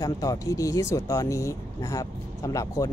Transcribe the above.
คำตอบที่ดีที่สุดตอนนี้นะครับสำหรับคน